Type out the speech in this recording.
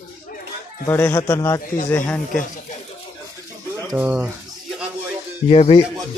बड़े ख़तरनाक पिज़्ज़े हैं इनके। तो ये भी।